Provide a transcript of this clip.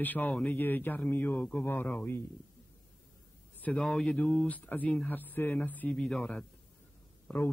نشانه گرمی و گوارایی. صدای دوست از این هر سه نصیبی دارد.